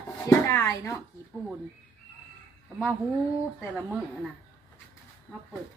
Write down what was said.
เสียดายเนาะขี้ปูน ก็มาฮูบแต่ละมื้อนะ มาเปิด